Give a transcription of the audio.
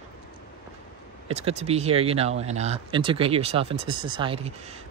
It's good to be here, you know, and integrate yourself into society.